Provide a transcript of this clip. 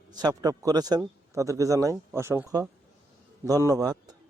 Subscribe করেছেন তাদেরকে জানাই অসংখ্য ধন্যবাদ।